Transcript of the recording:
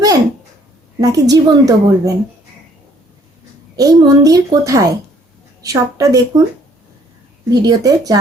নাকি জীবন্ত বলবেন? এই মন্দির কোথায় সবটা দেখুন ভিডিওতে।